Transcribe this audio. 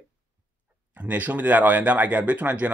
نشون می‌ده در آینده هم اگر بتونن.